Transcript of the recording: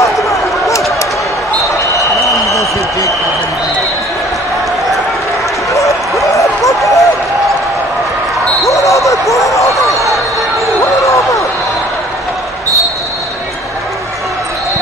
Pull it over, pull it over! Pull it over!